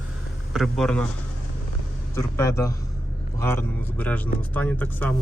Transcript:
Приборна торпеда в гарному збереженому стані так само.